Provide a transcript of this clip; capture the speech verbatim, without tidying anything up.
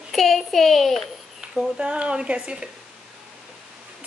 Go down. You can't see it.